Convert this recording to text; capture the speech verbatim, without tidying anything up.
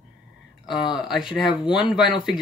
Uh, I should have one vinyl figure.